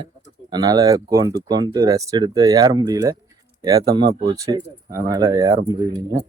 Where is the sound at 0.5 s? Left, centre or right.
Centre.